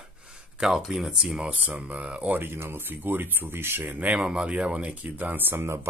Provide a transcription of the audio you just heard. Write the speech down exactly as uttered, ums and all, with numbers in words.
Kao klinac imao sam originalnu figuricu, više je nemam, ali evo, neki dan sam nabavio.